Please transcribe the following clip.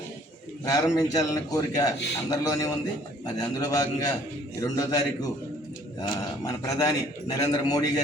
ప్రారంభించాలనే కోరిక అందరిలోనే ఉంది. మరి అందులో భాగంగా ఈ 2వ తారీఖు మన ప్రధాని నరేంద్ర మోడీ గారి.